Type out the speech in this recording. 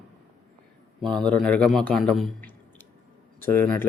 మనందరం నిర్గమకాండం చదివినట్లయితే.